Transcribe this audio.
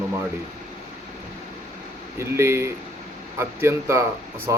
ಮಾಡಿ ಇಲ್ಲಿ ಅತ್ಯಂತ.